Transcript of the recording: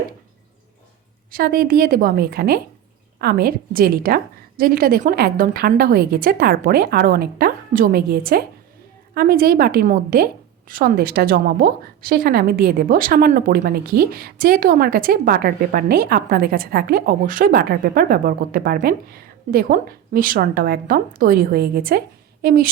সাথে দিয়ে দেবো আমি এখানে আমের জেলিটা। জেলিটা দেখুন একদম ঠান্ডা হয়ে গেছে, তারপরে আরও অনেকটা জমে গিয়েছে। আমি যেই বাটির মধ্যে সন্দেশটা জমাবো সেখানে আমি দিয়ে দেব সামান্য পরিমাণে ঘি। যেহেতু আমার কাছে বাটার পেপার নেই, আপনাদের কাছে থাকলে অবশ্যই বাটার পেপার ব্যবহার করতে পারবেন। দেখুন মিশ্রণটাও একদম তৈরি হয়ে গেছে। এই